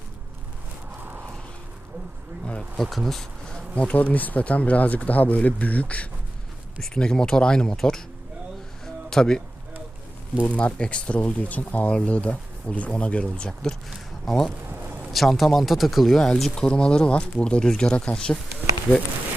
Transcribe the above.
Evet, bakınız. Motor nispeten birazcık daha böyle büyük. Üstündeki motor aynı motor. Tabi bunlar ekstra olduğu için ağırlığı da ona göre olacaktır. Ama çanta manta takılıyor. Elcik korumaları var burada rüzgara karşı ve